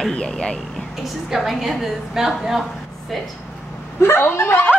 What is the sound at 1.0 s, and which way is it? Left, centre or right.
A woman's voice, centre.